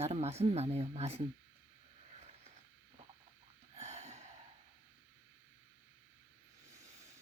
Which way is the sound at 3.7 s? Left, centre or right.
Right.